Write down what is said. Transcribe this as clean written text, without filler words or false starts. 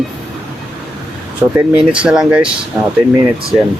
So 10 minutes na lang guys. 10 minutes yan.